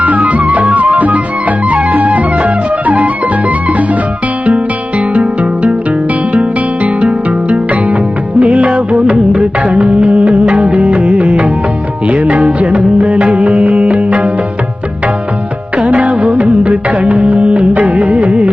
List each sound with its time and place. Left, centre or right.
0.0 s music: right
4.4 s music: right
15.8 s music: right